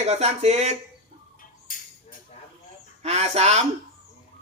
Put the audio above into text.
ก็สร้างเสก53